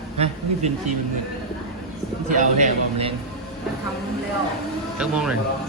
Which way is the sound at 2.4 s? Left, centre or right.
Right.